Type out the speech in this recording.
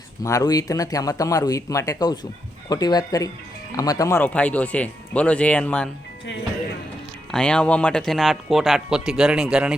મારું હિત નથી આમાં, તમારું હિત માટે કહું છું. ખોટી વાત કરી? આમાં તમારો ફાયદો છે. બોલો જય હનુમાન. અહીંયા આવવા માટે થઈને આટકોટ, આટકોટથી ગરણી, ગરણી.